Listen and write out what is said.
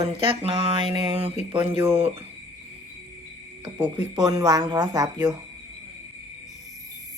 นจักหน่อยหนึ่ง พริกป่นอยู่ กระปุกพริกป่นวางโทรศัพท์อยู่